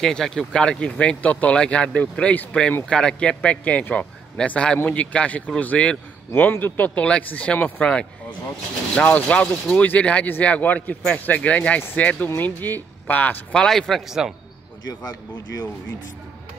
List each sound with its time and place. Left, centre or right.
0.0 s a man's voice: centre; by 13.4 s left
13.5 s speech: centre
14.0 s a man's voice: centre